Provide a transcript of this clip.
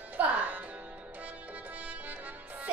5,